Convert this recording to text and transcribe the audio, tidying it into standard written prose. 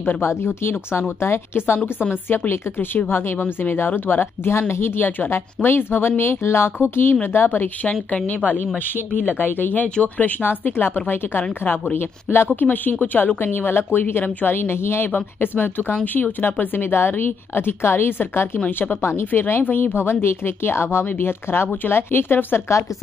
बर्बादी होती है, नुकसान होता है। किसानों की समस्या को लेकर कृषि विभाग एवं जिम्मेदारों द्वारा ध्यान नहीं दिया जा रहा है। वहीं इस भवन में लाखों की मृदा परीक्षण करने वाली मशीन भी लगाई गई है, जो प्रशासनिक लापरवाही के कारण खराब हो रही है। लाखों की मशीन को चालू करने वाला कोई भी कर्मचारी नहीं है एवं इस महत्वाकांक्षी योजना पर जिम्मेदारी अधिकारी सरकार की मंशा पर पानी फेर रहे हैं। वहीं भवन देखरेख के अभाव में बेहद खराब हो चला है। एक तरफ सरकार।